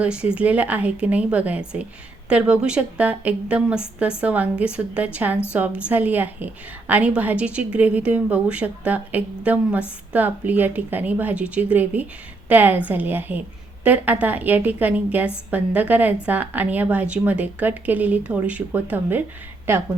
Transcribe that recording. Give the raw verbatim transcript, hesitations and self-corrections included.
शिजलेलं आहे की नाही बघायचं आहे. तर बघू शकता एकदम मस्त असं वांगेसुद्धा छान सॉफ्ट झाली आहे आणि भाजीची ग्रेव्ही तुम्ही बघू शकता एकदम मस्त आपली या ठिकाणी भाजीची ग्रेव्ही तयार झाली आहे. तर आता या ठिकाणी गॅस बंद करायचा आणि या भाजीमध्ये कट केलेली थोडीशी कोथिंबीर टाकून.